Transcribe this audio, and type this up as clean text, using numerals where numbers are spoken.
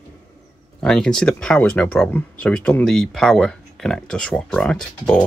And you can see the power's no problem. So he's done the power connector swap right, but